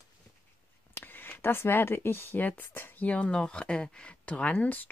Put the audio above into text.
Das werde ich jetzt hier noch dran.